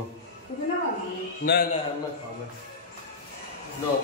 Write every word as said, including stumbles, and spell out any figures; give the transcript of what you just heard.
ना ना हम ना खावे। लो।